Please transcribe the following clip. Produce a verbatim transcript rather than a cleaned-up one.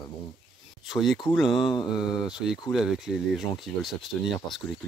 Bon, soyez cool, hein, euh, soyez cool avec les, les gens qui veulent s'abstenir parce que les